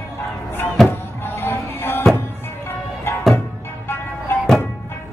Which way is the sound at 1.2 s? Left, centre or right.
Left.